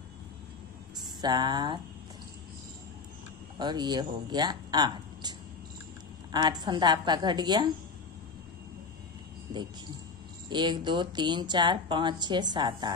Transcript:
7 और ये हो गया 8। 8 फंदा आपका घट गया। देखिए 1 2 3 4 5 6 7 8।